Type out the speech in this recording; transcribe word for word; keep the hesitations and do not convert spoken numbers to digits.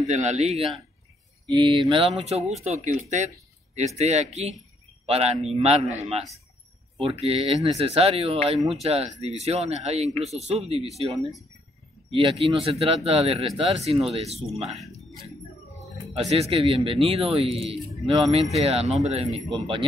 En la liga, y me da mucho gusto que usted esté aquí para animarnos más, porque es necesario, hay muchas divisiones, hay incluso subdivisiones, y aquí no se trata de restar, sino de sumar. Así es que bienvenido y nuevamente a nombre de mis compañeros.